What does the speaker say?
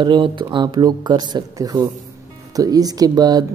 रहे हो तो आप लोग कर सकते हो। तो इसके बाद।